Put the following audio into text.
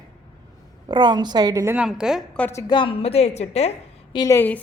Wrong സൈഡിൽ നമുക്ക് കുറച്ച് ഗമ്മ് തേച്ചിട്ട് ഈ ലേസ്.